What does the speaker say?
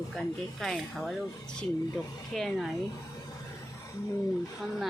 กันใกล้ๆนะคะว่าลูกชิงดกแค่ไหน นู่นข้างใน